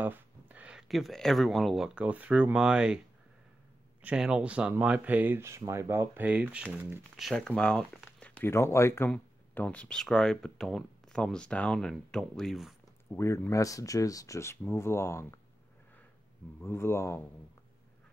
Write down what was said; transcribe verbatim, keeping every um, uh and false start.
Give everyone a look. Go through my channels on my page, my about page, and check them out. If you don't like them, don't subscribe, but don't thumbs down and don't leave weird messages. Just move along. Move along.